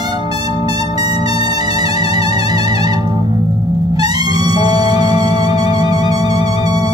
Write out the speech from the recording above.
(no speech)